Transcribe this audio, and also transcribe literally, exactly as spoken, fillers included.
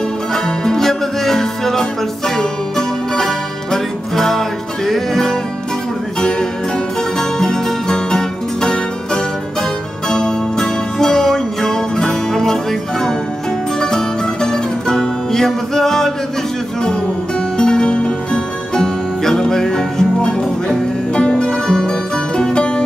E a abadesa ela apareceu para entrar ter por dizer. Ponho as mãos em cruz e a medalha de Jesus que ela beijou ao morrer.